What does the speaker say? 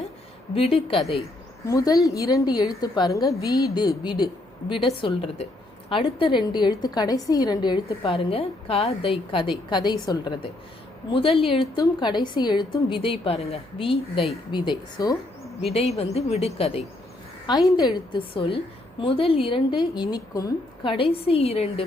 விடுகதை. முதல் இரண்டு எழுத்து பாருங்க, வீடு விடு, விட சொல்றது. அடுத்த ரெண்டு எழுத்து, கடைசி இரண்டு எழுத்து பாருங்க, கதை கதை, கதை சொல்றது. முதல் எழுத்தும் கடைசி எழுத்தும் விதை பாருங்க, வி தை விதை. ஸோ விடை வந்து விடுகதை. ஐந்து எழுத்து சொல். முதல் இரண்டு இனிக்கும், கடைசி இரண்டு.